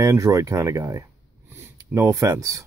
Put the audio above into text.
Android kind of guy. No offense.